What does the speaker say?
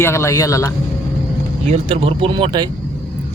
याला येल तर भरपूर मोठं आहे.